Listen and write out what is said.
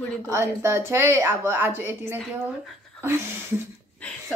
अन्त चाहिँ अब आज यति नै थियो।